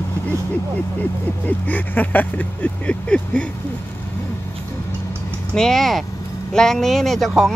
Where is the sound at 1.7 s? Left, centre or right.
Left.